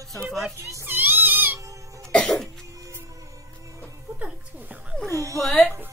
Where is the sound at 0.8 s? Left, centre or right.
Right.